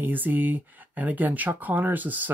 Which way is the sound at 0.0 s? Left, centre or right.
Right.